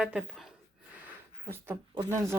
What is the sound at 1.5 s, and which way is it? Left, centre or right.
Speech, right.